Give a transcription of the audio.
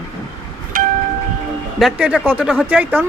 দেখতো এটা কতটা হচ্ছে। এই।